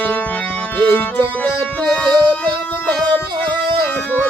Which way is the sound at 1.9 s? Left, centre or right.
Centre.